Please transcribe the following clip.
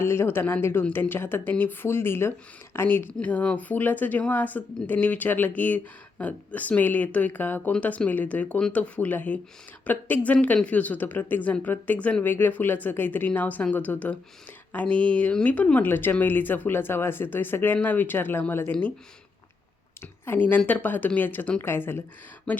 आलेला होता नांदेडहून, त्यांच्या हातात त्यांनी फूल दिलं आणि फुलाचं जेव्हा असं त्यांनी विचारलं की स्मेल येतो आहे का, कोणता स्मेल येतो आहे, कोणतं फूल आहे, प्रत्येकजण कन्फ्यूज होतं, प्रत्येकजण वेगळ्या फुलाचं काहीतरी नाव सांगत होतं. आणि मी पण म्हटलं चमेलीचा फुलाचा वास येतो आहे, सगळ्यांना विचारलं आम्हाला त्यांनी. आणि नंतर पाहतो मी याच्यातून काय झालं. म्हणजे.